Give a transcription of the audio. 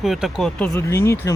Тако, то з удлинителем.